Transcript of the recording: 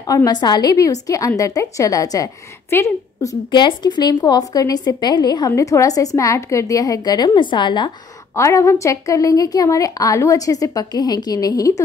और मसाले भी उसके अंदर तक चला जाए। फिर उस गैस की फ्लेम को ऑफ करने से पहले हमने थोड़ा सा इसमें ऐड कर दिया है गरम मसाला। और अब हम चेक कर लेंगे कि हमारे आलू अच्छे से पके हैं कि नहीं। तो